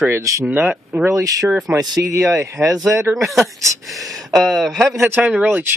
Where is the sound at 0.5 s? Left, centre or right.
Right.